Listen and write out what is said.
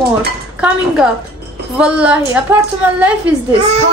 More coming up. Wallahi, apartment life is this.